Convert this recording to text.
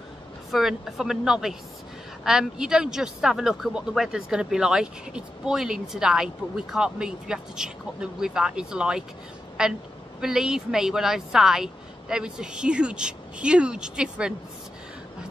From a novice. You don't just have a look at what the weather's going to be like. It's boiling today, but we can't move. You have to check what the river is like. And believe me when I say there is a huge, huge difference.